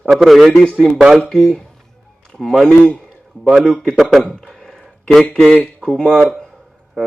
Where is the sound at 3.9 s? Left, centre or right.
Centre.